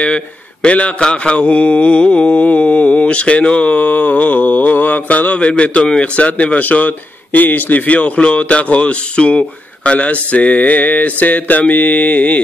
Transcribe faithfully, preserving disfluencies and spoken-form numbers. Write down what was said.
ולקחהו שכנו הקרוב אל ביתו ממכסת נפשות איש לפי אוכלו תכוסו על הססת.